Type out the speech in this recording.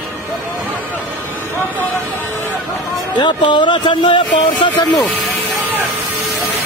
या पावरा चढणं, या पावरसा चढणं.